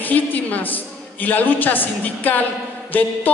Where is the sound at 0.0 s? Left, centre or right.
Left.